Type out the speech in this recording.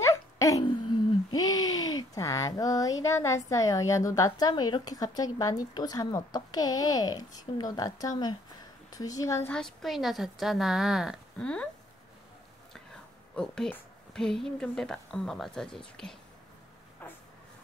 엥. 자고 일어났어요. 야, 너 낮잠을 이렇게 갑자기 많이 또 자면 어떡해. 지금 너 낮잠을 2시간 40분이나 잤잖아. 응? 배 힘 좀 빼봐. 엄마 마사지 해줄게.